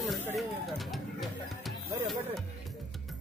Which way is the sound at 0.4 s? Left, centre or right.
Centre.